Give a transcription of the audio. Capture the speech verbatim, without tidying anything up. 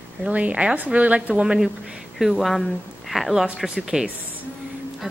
Really, I also really liked the woman who who um, had lost her suitcase.